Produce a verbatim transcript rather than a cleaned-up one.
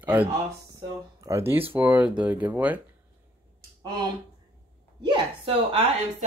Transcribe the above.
And Are, also, are these for the giveaway? Um, yeah. So I am